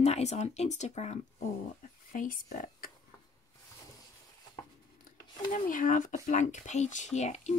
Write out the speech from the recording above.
And that is on Instagram or Facebook. And then we have a blank page here in